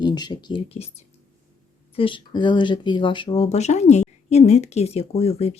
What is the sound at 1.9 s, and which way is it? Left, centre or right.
Speech, left.